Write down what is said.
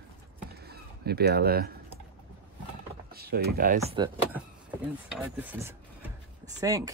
Maybe I'll show you guys the inside. This is the sink.